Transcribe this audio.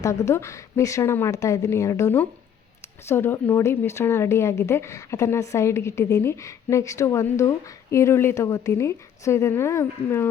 ತೆಗೆದು ಮಿಶ್ರಣ ಮಾಡ್ತಾಯಿದ್ದೀನಿ ಎರಡೂ. ಸೊ ನೋಡಿ, ಮಿಶ್ರಣ ರೆಡಿಯಾಗಿದೆ. ಅದನ್ನು ಸೈಡ್ಗೆ ಇಟ್ಟಿದ್ದೀನಿ. ನೆಕ್ಸ್ಟು ಒಂದು ಈರುಳ್ಳಿ ತೊಗೋತೀನಿ. ಸೊ ಇದನ್ನು.